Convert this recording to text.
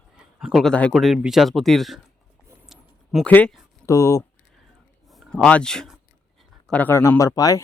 কলকাতা হাইকোর্টের বিচারপতির মুখে। তো আজ কারা কারা নাম্বার পায়।